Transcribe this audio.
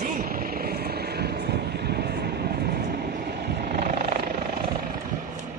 (no speech)